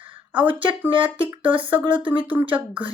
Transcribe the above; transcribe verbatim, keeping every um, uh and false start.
अहो, चटण्या, तिखटं सगळं तुम्ही तुमच्या घरी.